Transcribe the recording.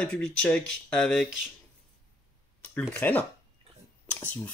République tchèque avec l'Ukraine. Si vous